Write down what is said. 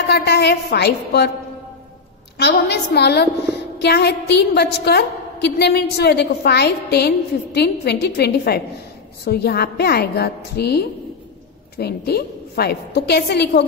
कांटा है 5 पर। अब हमें स्मॉलर क्या है, 3 बजकर कितने मिनट्स हुए, देखो 5, 10, 15, 20, 25। सो यहाँ पे आएगा 3:25। तो कैसे लिखोगे?